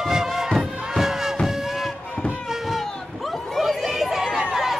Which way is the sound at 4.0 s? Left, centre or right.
Centre.